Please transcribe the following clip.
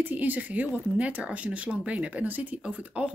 Hij in zijn geheel wat netter als je een slank been hebt. En dan zit hij over het algemeen.